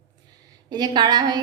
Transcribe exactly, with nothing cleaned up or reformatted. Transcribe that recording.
এই যে কাড়া হয়ে।